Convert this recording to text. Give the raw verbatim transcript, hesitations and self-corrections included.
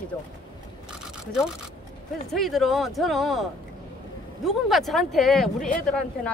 그죠? 그죠? 그래서 저희들은, 저는 누군가 저한테 우리 애들한테나.